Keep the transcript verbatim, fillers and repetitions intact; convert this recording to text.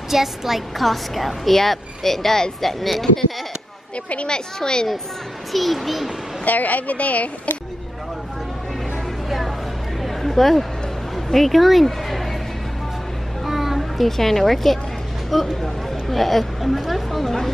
Just like Costco. Yep, it does, doesn't it? They're pretty much twins. T V. They're over there. Whoa, where are you going? Um. You trying to work it? Oh, wait. Uh-oh. Am I gonna fall over?